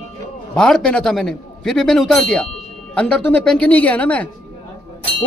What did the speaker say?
बाहर पहना था मैंने, फिर भी मैंने उतार दिया। अंदर तो मैं पहन के नहीं गया ना मैं।